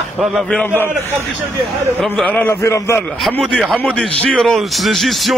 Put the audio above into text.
رانا في رمضان، رانا في رمضان. حمودي حمودي gérant gestion.